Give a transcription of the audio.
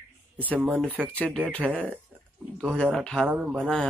इसे manufacture date है 2018 में बना है।